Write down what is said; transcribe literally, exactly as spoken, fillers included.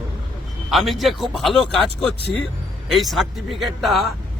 আমি যে খুব ভালো কাজ করছি, এই সার্টিফিকেটটা।